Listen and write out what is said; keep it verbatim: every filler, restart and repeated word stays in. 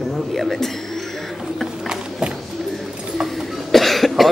A movie of it.